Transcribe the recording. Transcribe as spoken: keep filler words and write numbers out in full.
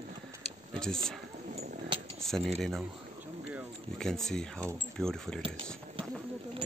It is sunny day now. You can see how beautiful it is.